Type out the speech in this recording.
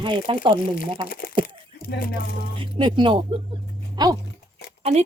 ให้ตั้งตอนหนึ่งนะคะ หนึ่งหน่อ หนึ่งหน่อ เอ้า อันนี้